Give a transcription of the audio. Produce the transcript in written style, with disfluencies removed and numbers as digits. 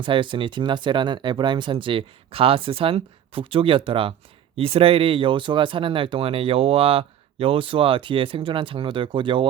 장사하였으니 딤낫세라는 에브라임 산지 가아스산 북쪽이었더라. 이스라엘이 여호수아가 사는 날 동안에 여호수아 뒤에 생존한 장로들 곧 여호와.